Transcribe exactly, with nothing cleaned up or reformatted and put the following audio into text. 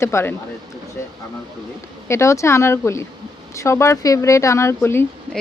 পারেন। আর এটা হচ্ছে আনারকলি। এটা হচ্ছে আনারকলি, সবার ফেভারেট আনারকলি।